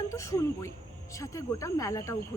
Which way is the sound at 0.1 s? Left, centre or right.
Centre.